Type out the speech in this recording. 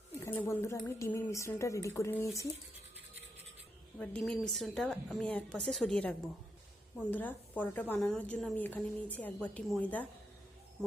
এখানে বন্ধুরা আমি ডিমের মিশ্রণটা রেডি করে নিয়েছি। এবার ডিমের মিশ্রণটা আমি এক পাশে সরিয়ে রাখবো। বন্ধুরা, পরোটা বানানোর জন্য আমি এখানে নিয়েছি এক বাটি ময়দা।